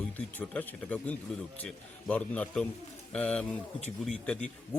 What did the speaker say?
ঐতিহ্যটা সেটাকেও কিন্তু তুলে ধরছে। ভরতনাট্যম, কুচিপুড়ি ইত্যাদি।